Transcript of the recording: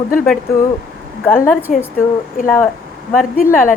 ముద్దులు పెడుతూ, అల్లరి చేస్తూ ఇలా వర్ధిల్లాలని.